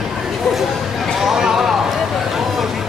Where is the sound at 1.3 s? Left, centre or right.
Centre.